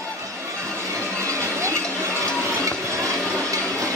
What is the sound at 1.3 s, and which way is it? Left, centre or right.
Music, right.